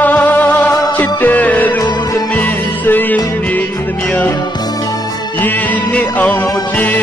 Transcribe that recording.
ချစ်တဲ့သူသမင်းစိတ်နေသမျှရင်နစ်အောင်မပြေ။